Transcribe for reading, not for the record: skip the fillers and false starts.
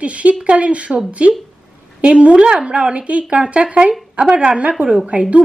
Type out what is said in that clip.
শীতকালীন সবজি। এই মূলা আমরা অনেকেই কাঁচা খাই, আবার রান্না করেও খাই।